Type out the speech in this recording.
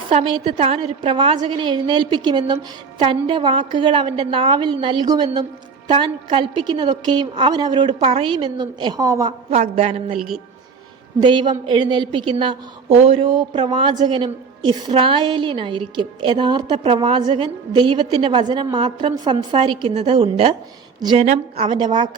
സമയത്ത് താൻ ഒരു പ്രവാചകനെ എഴുന്നേൽപ്പിക്കുമെന്നും തന്റെ വാക്കുകൾ അവന്റെ നാവിൽ നൽകുമെന്നും താൻ കൽപ്പിക്കുന്നതൊക്കെയും അവൻ അവരോട് പറയുമെന്നും യഹോവ വാഗ്ദാനം നൽകി. ദൈവം എഴുന്നേൽപ്പിക്കുന്ന ഓരോ പ്രവാചകനും ഇസ്രായേലിയനായിരിക്കും. യഥാർത്ഥ പ്രവാചകൻ ദൈവത്തിന്റെ വചനം മാത്രം സംസാരിക്കുന്നത് കൊണ്ട് ജനം അവന്റെ വാക്ക്.